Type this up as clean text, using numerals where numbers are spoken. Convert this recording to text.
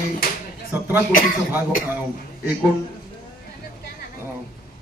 17 कोटीचा भाग एकूण.